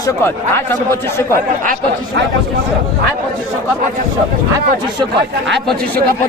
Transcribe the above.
কয়, আয় সঙ্গে 2500 কয়, আয় 2500, 2500, আয় 2500 কয়, 2500, আয় 2500 কয়, আয় 2500 কয়।